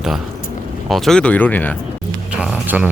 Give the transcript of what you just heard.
저기도 1월이네. 자, 저는.